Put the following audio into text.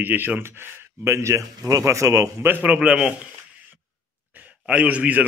60 będzie pasował bez problemu. A już widzę.